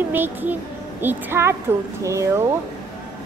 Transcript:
Making a tattletale.